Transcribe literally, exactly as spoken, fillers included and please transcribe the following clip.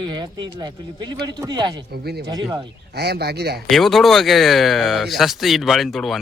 હેતી એટલે પેલી પેલી પડી તૂટી જશે. ઊભી નહીં. જરી વાળી. હા, એમ ભાગી જાય. એવું થોડું હોય કે સસ્તી ઈટ ભાળીને તોડવાની.